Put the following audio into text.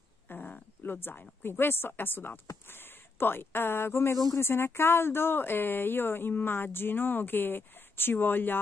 lo zaino. Quindi questo è assodato. Poi, come conclusione a caldo, io immagino che ci voglia